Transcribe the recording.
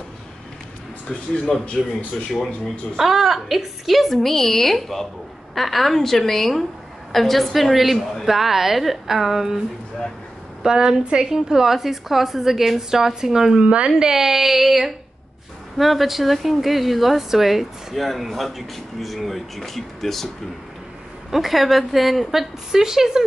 It's because she's not gymming, so she wants me to. Excuse me. Bubble. I am gymming. I've just been really bad. Exactly. But I'm taking Pilates classes again starting on Monday. No, but you're looking good. You lost weight. Yeah, and how do you keep losing weight? You keep discipline. Okay, but sushi's